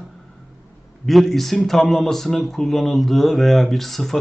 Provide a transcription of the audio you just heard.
Bir isim tamlamasının kullanıldığı veya bir sıfat.